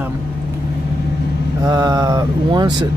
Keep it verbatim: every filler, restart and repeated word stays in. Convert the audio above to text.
Uh, once it